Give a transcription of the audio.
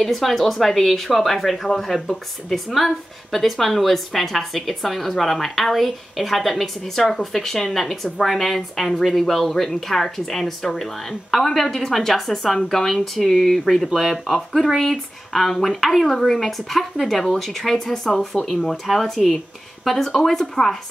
This one is also by V.E. Schwab. I've read a couple of her books this month, but this one was fantastic. It's something that was right up my alley. It had that mix of historical fiction, that mix of romance, and really well-written characters and a storyline. I won't be able to do this one justice, so I'm going to read the blurb off Goodreads. When Addie LaRue makes a pact with the devil, she trades her soul for immortality. But there's always a price.